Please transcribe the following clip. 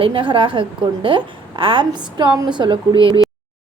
தலைநகராக கொண்டு ஆம்ஸ்டாம்னு சொல்லக்கூடிய.